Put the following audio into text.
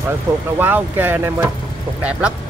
Rồi phuộc là quá ok anh em ơi, phuộc đẹp lắm.